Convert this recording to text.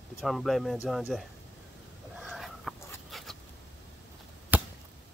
Determined Black Man, John Jay.